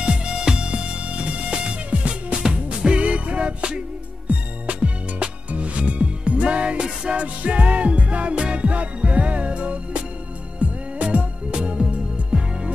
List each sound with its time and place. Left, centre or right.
0.0 s music: right
7.2 s music: right